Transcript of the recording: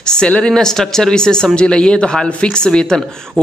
સેલરીના structure વિશે સમજી લઈએ તો હાલ ફિક્સ વેતન.